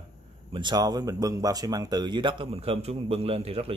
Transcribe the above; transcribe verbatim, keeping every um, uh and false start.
Mình so với mình bưng bao xi măng từ dưới đất đó, mình khom xuống mình bưng lên thì rất là.